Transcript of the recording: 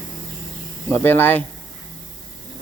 มาเป็นไร